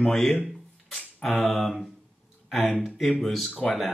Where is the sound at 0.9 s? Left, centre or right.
Centre.